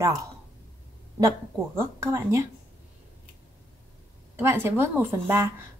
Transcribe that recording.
Đỏ đậm của gấc các bạn nhé. Các bạn sẽ vớt 1/3.